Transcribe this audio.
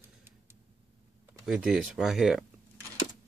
With this right here.